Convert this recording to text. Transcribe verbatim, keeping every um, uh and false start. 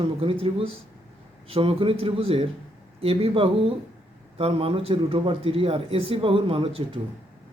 সমকোণী ত্রিভুজ। সমকোণী ত্রিভুজের এবি বাহু, তার মান হচ্ছে root over three, আর এসি বাহুর মান হচ্ছে টু।